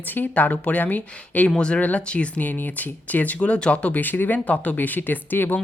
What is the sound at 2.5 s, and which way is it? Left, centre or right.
Speech, left.